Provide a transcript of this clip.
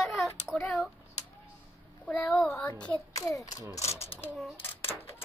これを開けて、こう。